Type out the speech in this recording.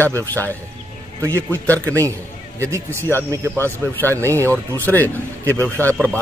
व्यवसाय है, तो ये कोई तर्क नहीं है। यदि किसी आदमी के पास व्यवसाय नहीं है और दूसरे के व्यवसाय पर।